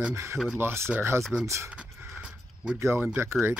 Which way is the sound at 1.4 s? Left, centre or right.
Right.